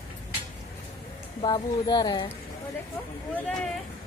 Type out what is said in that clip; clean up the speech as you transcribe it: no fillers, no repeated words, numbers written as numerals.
बाबू उधर है। वो देखो, उधर है।